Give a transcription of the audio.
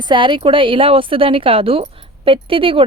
శారీ కూడా ఇలా వస్తుందని కాదు, ప్రతిదీ కూడా.